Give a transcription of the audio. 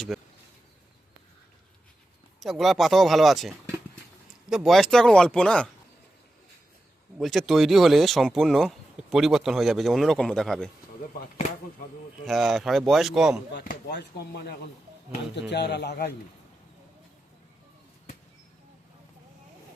গোলার পাতাও ভালো আছে, কিন্তু বয়স তো এখন অল্প না। বলছে তৈরি হলে সম্পূর্ণ পরিবর্তন হয়ে যাবে, যে অন্যরকম দেখাবে। তবে বাচ্চা এখন সবে। হ্যাঁ, সবে বয়স কম। বাচ্চা বয়স কম মানে এখন আমি তো চেহারা লাগাইনি।